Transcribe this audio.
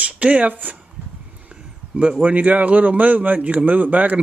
Stiff, but when you got a little movement, you can move it back and